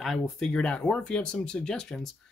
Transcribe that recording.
I will figure it out. Or if you have some suggestions,